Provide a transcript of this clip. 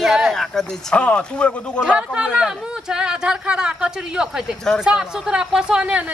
आके दै छी। हां तू एगो दूगो लऽ कऽ झरखड़ा मुँह छै आ झरखड़ा कचरियो खैतै, साफ सुथरा पसने।